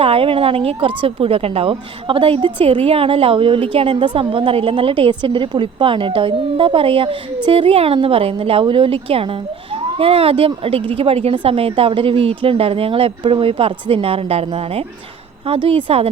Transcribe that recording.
താഴെ വീണതാണെങ്കിൽ കുറച്ച് പുഴുവൊക്കെ ഉണ്ടാവും. അപ്പോൾ ദാ ഇത് ചെറിയാണ്, ലവ്ലോലിക്കാണ്, എന്താ സംഭവം എന്നറിയില്ല. നല്ല ടേസ്റ്റ് ഉണ്ട്, ഒരു പുളിപ്പാണ് കേട്ടോ. എന്താ പറയുക, ചെറിയാണെന്ന് പറയുന്നു, ലവ്ലോലിക്കാണ്. ഞാൻ ആദ്യം ഡിഗ്രിക്ക് പഠിക്കുന്ന സമയത്ത് അവിടെ ഒരു വീട്ടിലുണ്ടായിരുന്നു. ഞങ്ങൾ എപ്പോഴും പോയി പറിച്ച് തിന്നാറുണ്ടായിരുന്നതാണ്. അതും ഈ സാധനം.